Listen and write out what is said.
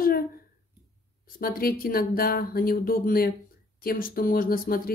Смотреть иногда они удобные тем, что можно смотреть.